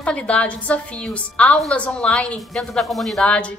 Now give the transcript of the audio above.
Mentalidade, desafios, aulas online dentro da comunidade.